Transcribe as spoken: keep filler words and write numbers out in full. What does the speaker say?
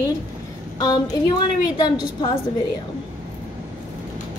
Um, if you want to read them, just pause the video.